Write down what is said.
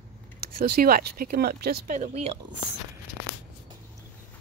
So see, watch, pick him up just by the wheels.